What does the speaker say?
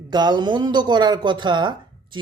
গালমন্দ করার কথা।